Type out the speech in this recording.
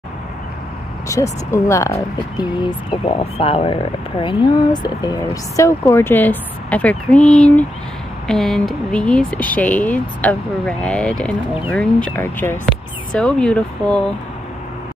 Just love these wallflower perennials. They are so gorgeous, evergreen, and these shades of red and orange are just so beautiful.